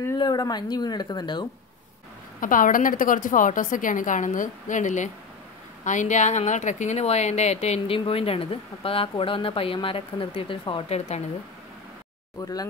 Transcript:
ഇവിടെ മഞ്ഞ് വീണെടുക്കുന്നുണ്ടാവും. അപ്പോൾ അവിടെ നിന്ന് എടുത്ത കുറച്ച് ഫോട്ടോസൊക്കെയാണ് കാണുന്നത്. ഇത് കണ്ടില്ലേ, അതിന്റെ ആ ഞങ്ങൾ ട്രെക്കിങ്ങിന് പോയ അതിന്റെ ഏറ്റവും എൻഡിങ് പോയിന്റാണിത്. അപ്പോൾ ആ കൂടെ വന്ന പയ്യന്മാരൊക്കെ നിർത്തിയിട്ടൊരു ഫോട്ടോ എടുത്താണിത്. ഉരുളൻ.